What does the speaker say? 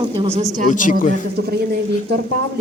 Очікує. Артист України Віктор Павлів.